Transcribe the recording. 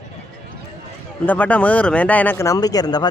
இந்த பட்டம் ஏறும் வேண்டாம், எனக்கு நம்பிக்கை இருந்த.